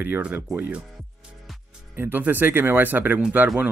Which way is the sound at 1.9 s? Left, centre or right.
Right.